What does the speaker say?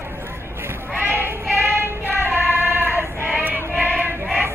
Engem gyalázz, engem.